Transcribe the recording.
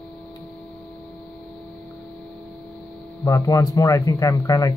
But once more, I think I'm kind of like